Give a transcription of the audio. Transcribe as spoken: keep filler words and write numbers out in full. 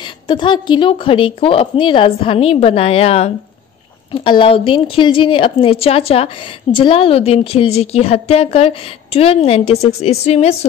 तथा किलोखरी को अपनी राजधानी बनाया। अलाउद्दीन खिलजी ने अपने चाचा जलालुद्दीन खिलजी की हत्या कर बारह सौ छियानवे ईस्वी में।